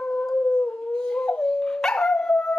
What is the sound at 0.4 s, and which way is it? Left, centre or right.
Dog, left.